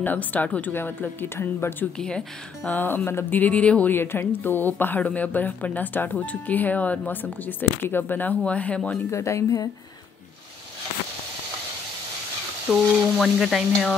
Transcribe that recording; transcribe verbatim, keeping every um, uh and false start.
अब स्टार्ट हो चुका है, मतलब कि ठंड बढ़ चुकी है, आ, मतलब धीरे धीरे हो रही है ठंड। तो पहाड़ों में अब बर्फ़ पड़ना स्टार्ट हो चुकी है और मौसम कुछ इस तरीके का बना हुआ है। मॉर्निंग का टाइम है, तो मॉर्निंग का टाइम है।